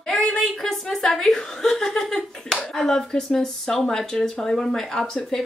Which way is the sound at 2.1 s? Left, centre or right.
Centre.